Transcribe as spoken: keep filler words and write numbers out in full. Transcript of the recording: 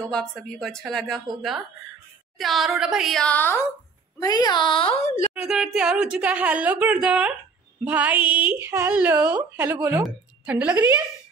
आप सभी को अच्छा लगा होगा। तैयार हो रहा भैया, भैया ब्रदर तैयार हो चुका है। हेलो ब्रदर, भाई हेलो हेलो बोलो। ठंड लग रही है?